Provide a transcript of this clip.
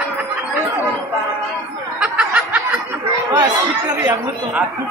Mas, Victoria mutu.